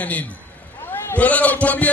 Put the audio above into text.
Nini? Tunataka utuambie.